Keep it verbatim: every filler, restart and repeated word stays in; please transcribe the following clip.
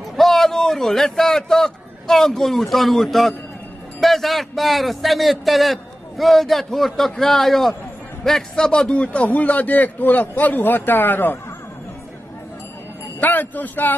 Ha a lóról leszálltak, angolul tanultak. Bezárt már a szeméttelep, földet hordtak rája, megszabadult a hulladéktól a falu határa. Táncos.